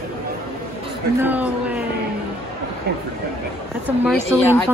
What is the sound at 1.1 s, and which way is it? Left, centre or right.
Speech, centre.